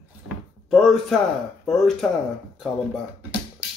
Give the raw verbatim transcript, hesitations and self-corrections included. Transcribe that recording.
First time, first time, Columbine.